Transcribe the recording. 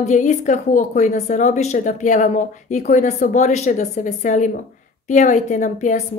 Ondje iskahu koji nas zarobiše da pjevamo i koji nas oboriše da se veselimo. Pjevajte nam pjesmu.